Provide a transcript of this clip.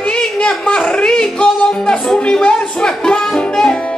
Es más rico donde su universo expande.